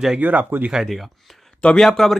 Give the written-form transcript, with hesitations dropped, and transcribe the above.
जाएगी और आपको दिखाई देगा। तो अभी आपको यहाँ पर।